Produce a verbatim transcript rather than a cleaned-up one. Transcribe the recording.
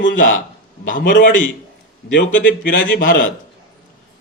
Munja, Bhambarwadi, Devkate Piraji Bharat.